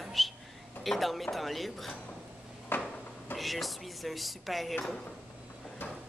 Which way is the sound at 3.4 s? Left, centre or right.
Centre.